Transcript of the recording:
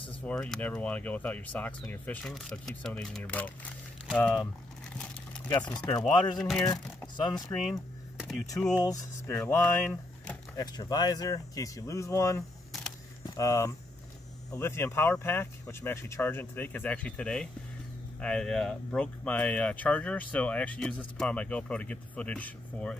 This is for you never want to go without your socks when you're fishing, so keep some of these in your boat. You got some spare waters in here, sunscreen, a few tools, spare line, extra visor in case you lose one. A lithium power pack, which I'm actually charging today because actually today I broke my charger, so I actually use this to power my GoPro to get the footage for